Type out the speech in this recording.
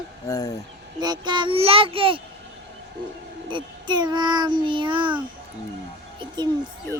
Dekallake dette mamiyo. Iti musi.